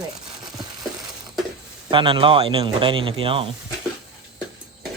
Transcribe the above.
ปานนั้น100บ่ได้นี่นะพี่น้อง